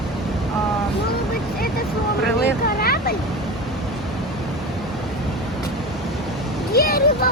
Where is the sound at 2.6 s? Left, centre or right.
Left.